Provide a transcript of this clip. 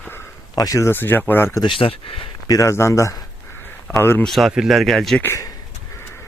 Aşırı da sıcak var arkadaşlar. Birazdan da ağır misafirler gelecek.